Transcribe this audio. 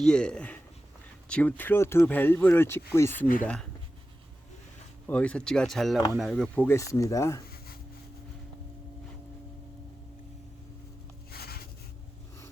예, 지금 트로트 밸브를 찍고 있습니다. 어디서 찍어 잘 나오나 이거 보겠습니다.